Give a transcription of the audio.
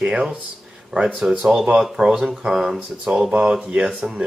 Scales, right? So it's all about pros and cons. It's all about yes and no.